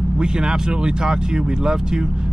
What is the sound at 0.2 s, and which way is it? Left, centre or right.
Speech, right.